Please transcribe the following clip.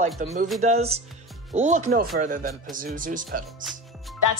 Like the movie does, look no further than Pazuzu's Petals. That's